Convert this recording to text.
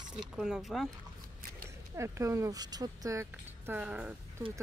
Silikonowa. Pełno szczotek. Tu.